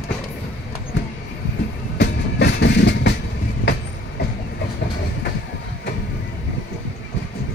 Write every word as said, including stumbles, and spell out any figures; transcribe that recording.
(no speech)